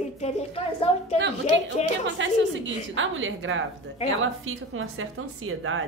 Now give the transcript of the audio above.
Casal inteligente. Não, o que acontece é o seguinte, a mulher grávida, ela fica com uma certa ansiedade.